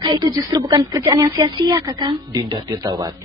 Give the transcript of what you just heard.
Itu justru bukan pekerjaan yang sia-sia, Kakang. Dinda Tirtawati.